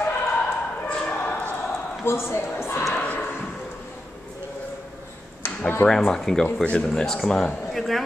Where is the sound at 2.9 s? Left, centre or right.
Left.